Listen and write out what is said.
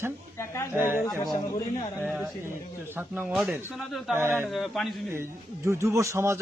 এবং 7 নং ওয়ার্ডের যুব সমাজ।